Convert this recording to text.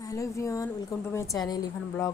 Hello everyone, welcome to my channel Ivan blog.